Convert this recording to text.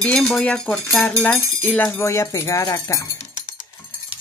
Bien, voy a cortarlas y las voy a pegar acá.